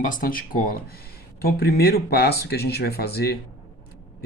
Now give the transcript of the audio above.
Bastante cola. Então, o primeiro passo que a gente vai fazer.